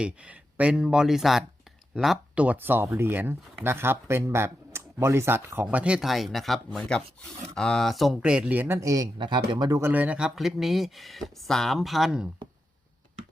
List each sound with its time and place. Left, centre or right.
0.0 s speech: centre
2.3 s speech: centre
5.6 s speech: centre
6.1 s speech: centre
8.2 s speech: centre
8.8 s speech: right
9.1 s speech: right
9.8 s speech: right
10.2 s speech: centre